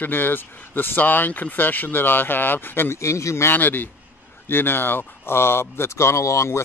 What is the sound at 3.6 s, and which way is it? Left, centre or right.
Speech, left.